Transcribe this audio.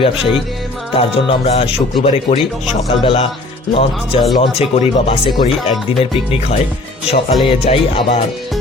ব্যবসায়ী, তার জন্য আমরা শুক্রবারে করি। সকালবেলা লঞ্চে করি বা বাসে করি, একদিনের পিকনিক হয়। সকালে যাই, আবার।